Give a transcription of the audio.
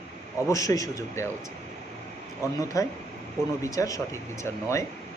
অবশ্যই সুযোগ দেওয়া উচিত, অন্যথায় কোনো বিচার সঠিক বিচার নয়।